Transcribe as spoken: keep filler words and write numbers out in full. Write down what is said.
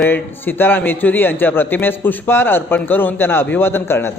सीताराम येचुरी यांच्या प्रतिमेस पुष्पहार अर्पण करून त्यांना अभिवादन करण्यात.